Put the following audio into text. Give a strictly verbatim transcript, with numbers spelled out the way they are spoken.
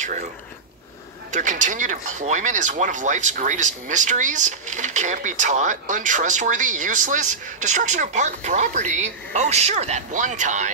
True. Their continued employment is one of life's greatest mysteries? Can't be taught, untrustworthy, useless, destruction of park property. Oh, sure, that one time.